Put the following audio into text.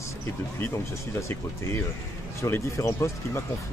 Et depuis, donc, je suis à ses côtés sur les différents postes qu'il m'a confiés.